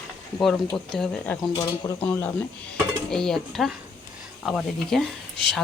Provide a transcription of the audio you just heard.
গরম করতে হবে, এখন গরম করে কোনো লাভ নেই। এই একটা, আবার এদিকে শাক।